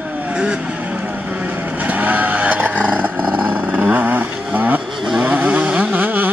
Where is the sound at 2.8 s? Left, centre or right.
Right.